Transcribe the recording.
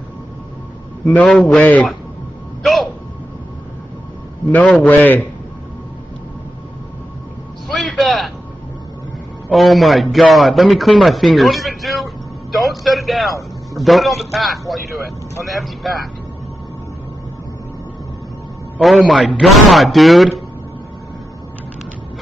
No way. Go! No way. Sleeve that. Oh my god. Let me clean my fingers. Don't set it down. Put it on the pack while you do it. On the empty pack. Oh my god, dude.